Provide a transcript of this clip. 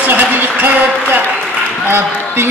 ᖃᑎᒋᖅᑲᐅᒐᑦᑕ.